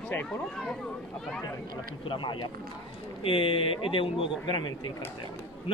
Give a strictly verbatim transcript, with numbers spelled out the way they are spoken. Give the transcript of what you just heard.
Secolo, appartiene alla cultura Maya, ed è un luogo veramente incantevole.